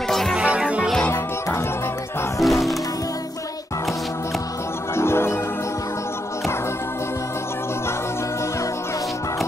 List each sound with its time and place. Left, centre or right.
0.4 s music: centre
2.4 s music: centre
4.9 s music: left